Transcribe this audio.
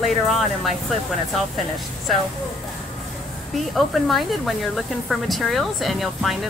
Later on in my flip when it's all finished. So be open-minded when you're looking for materials and you'll find it.